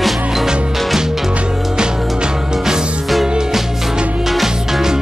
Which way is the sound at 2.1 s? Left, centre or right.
Right.